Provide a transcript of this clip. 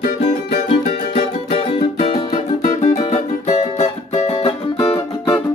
(no speech)